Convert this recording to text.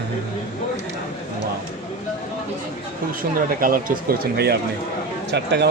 Wow, খুব সুন্দর একটা কালার চুজ করেছেন ভাইয়া আপনি। চারটা।